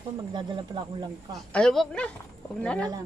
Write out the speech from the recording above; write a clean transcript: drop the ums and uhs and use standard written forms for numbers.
Ako, magdadala pala akong langka. Ay, wag na. Wag na lang.